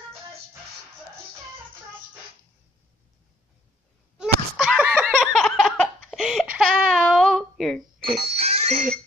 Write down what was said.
No. Ow. Here.